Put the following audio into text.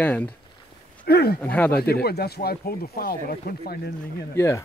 And how they did it. That's why I pulled the file, but I couldn't find anything in it. Yeah.